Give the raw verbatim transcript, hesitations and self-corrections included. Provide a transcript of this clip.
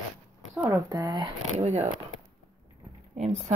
Sort of there. Here we go. Inside.